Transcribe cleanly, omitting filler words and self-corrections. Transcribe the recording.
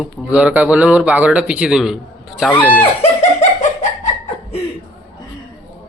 দরকার পড়লে মোর বাঘরটা পিছিয়ে দিমি, চাপ লেনি।